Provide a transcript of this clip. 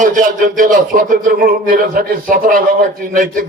जनतेला स्वातंत्र्य मिळवून देण्यासाठी 17 गावाची नैतिक.